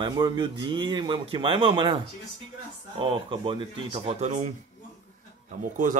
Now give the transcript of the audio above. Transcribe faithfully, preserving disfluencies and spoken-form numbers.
Mais miudinho, que mais mama, né? Ó, o bonitinho, tá faltando um. Tá mocoso.